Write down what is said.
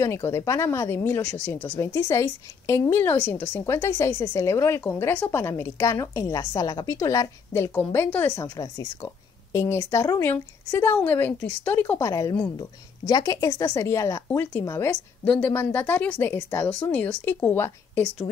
De Panamá de 1826, en 1956 se celebró el Congreso Panamericano en la Sala Capitular del Convento de San Francisco. En esta reunión se da un evento histórico para el mundo, ya que esta sería la última vez donde mandatarios de Estados Unidos y Cuba estuvieron.